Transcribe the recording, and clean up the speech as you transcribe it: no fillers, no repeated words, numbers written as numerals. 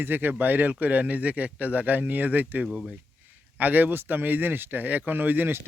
নিজেকে ভাইরাল করে নিজেকে একটা জায়গায় নিয়ে যাইতে হইব ভাই। আগে বুঝতাম এই জিনিসটা, এখন ওই জিনিসটা।